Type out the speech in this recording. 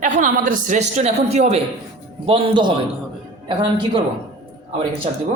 এখন আমাদের রেস্টুরেন্ট এখন কি হবে? বন্ধ হবে। এখন আমি কি করব? আবার এখানে চাপ দিব।